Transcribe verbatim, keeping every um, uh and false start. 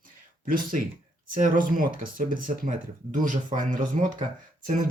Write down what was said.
Плюси. Це розмотка сто п'ятдесят метрів. Дуже файна розмотка. Це не